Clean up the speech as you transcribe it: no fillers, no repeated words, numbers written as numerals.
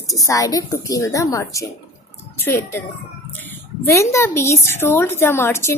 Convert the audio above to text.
Decided to kill the merchant. Three এরটা দেখো। When the beast told the merchant.